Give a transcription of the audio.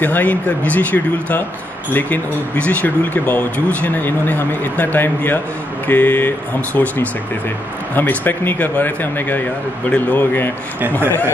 इंतहाई इनका busy schedule था, लेकिन बिज़ी शेड्यूल के बावजूद है ना इन्होंने हमें इतना टाइम दिया कि हम सोच नहीं सकते थे, हम एक्सपेक्ट नहीं कर पा रहे थे। हमने कहा यार बड़े लोग हैं।